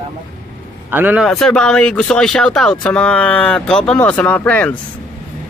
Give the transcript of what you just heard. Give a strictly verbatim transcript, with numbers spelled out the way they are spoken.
Ano na, sir, baka may gusto kayo shoutout sa mga tropa mo, sa mga friends.